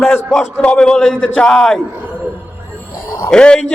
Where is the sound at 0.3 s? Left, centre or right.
Centre.